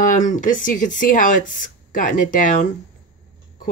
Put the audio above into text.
This, you can see how it's gotten it down.